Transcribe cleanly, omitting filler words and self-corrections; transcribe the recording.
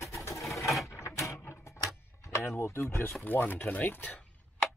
And we'll do just one tonight.